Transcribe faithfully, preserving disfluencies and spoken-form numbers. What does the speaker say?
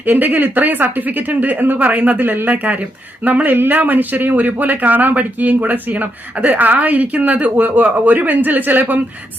എന്റെ കയ്യിൽ ഇത്രയും സർട്ടിഫിക്കറ്റ് ഉണ്ട് എന്ന് പറയുന്നതിലല്ല കാര്യം. നമ്മൾ എല്ലാ മനുഷ്യരെയും ഒരുപോലെ കാണാൻ പഠിക്കുകയും കൂടെ ചെയ്യണം. അത് ആ ഇരിക്കുന്നത് ഒ- ഒ- ഒരു ബെഞ്ചിൽ ചിലപ്പം.